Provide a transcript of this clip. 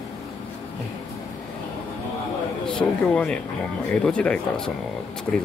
創業はね、もう江戸時代からその作り。